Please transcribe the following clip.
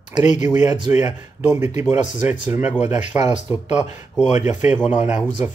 Régi új edzője, Dombi Tibor azt az egyszerű megoldást választotta, hogy a félvonalnál húzza.